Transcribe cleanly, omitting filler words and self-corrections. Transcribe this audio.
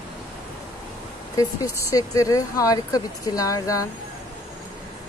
Tesbih çiçekleri harika bitkilerden.